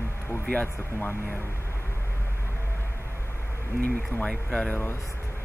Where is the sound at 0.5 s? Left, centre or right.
Left.